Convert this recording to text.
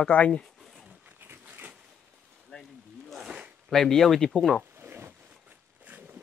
Các anh. Lem đi ꞌmí ti phúc ꞌnọ.